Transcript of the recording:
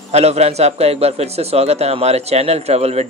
Hello friends, आपका एक बार फिर से स्वागत है हमारे channel travel with.